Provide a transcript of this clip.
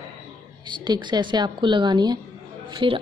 Sticks ऐसे आपको लगानी है। फिर।